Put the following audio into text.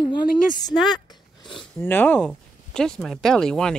Wanting a snack? No, just my belly wanting.